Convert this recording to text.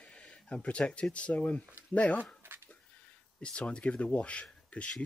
and protected. So now it's time to give it a wash, because she